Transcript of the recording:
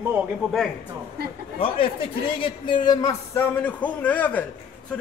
Magen på Bengt. Ja, efter kriget blev det en massa ammunition över. Så